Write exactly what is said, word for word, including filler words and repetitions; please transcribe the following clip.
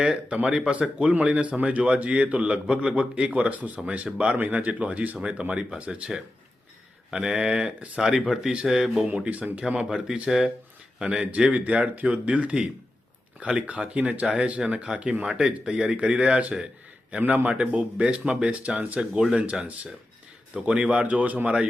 તમારી પાસે કુલ મળીને સમય જોવા જઈએ તો લગભગ લગભગ એક વર્ષનો સમય છે. બાર મહિના જેટલો હજી સમય તમારી પાસે છે અને સારી ભરતી છે, બહુ મોટી સંખ્યામાં ભરતી છે. અને જે વિદ્યાર્થીઓ દિલથી ખાલી ખાખીને ચાહે છે અને ખાખી માટે જ તૈયારી કરી રહ્યા છે, એમના માટે બહુ બેસ્ટમાં બેસ્ટ ચાન્સ છે, ગોલ્ડન ચાન્સ છે. તો કોની વાટ જોવો છો મારા?